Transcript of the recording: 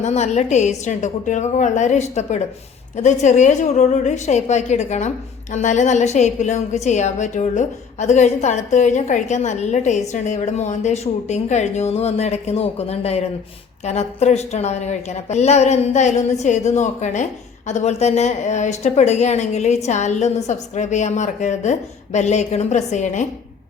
നല്ല ടേസ്റ്റ് ഉണ്ട്, കുട്ടികൾക്കൊക്കെ വളരെ ഇഷ്ടപ്പെടും. ഇത് ചെറിയ ചൂടോടുകൂടി ഷേപ്പാക്കി എടുക്കണം, എന്നാലേ നല്ല ഷേപ്പിൽ നമുക്ക് ചെയ്യാൻ പറ്റുള്ളൂ. അത് കഴിഞ്ഞ് തണുത്ത് കഴിഞ്ഞാൽ കഴിക്കാൻ നല്ല ടേസ്റ്റ് ഉണ്ട്. ഇവിടെ മോന്റെ ഷൂട്ടിങ് കഴിഞ്ഞു എന്ന് വന്ന് ഇടയ്ക്ക് നോക്കുന്നുണ്ടായിരുന്നു, കാരണം അത്ര ഇഷ്ടമാണ് അവന് കഴിക്കാൻ. അപ്പം എല്ലാവരും എന്തായാലും ഒന്ന് ചെയ്ത് നോക്കണേ. അതുപോലെ തന്നെ ഇഷ്ടപ്പെടുകയാണെങ്കിൽ ഈ ചാനലൊന്ന് സബ്സ്ക്രൈബ് ചെയ്യാൻ മറക്കരുത്, ബെല്ലൈക്കണും പ്രസ് ചെയ്യണേ.